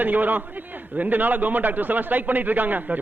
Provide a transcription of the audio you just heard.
நீங்க வரோம். 2 நாளா கவர்மெண்ட் டாக்டர்ஸ் எல்லாம் ஸ்ட்ரைக் பண்ணிட்டு இருக்காங்க.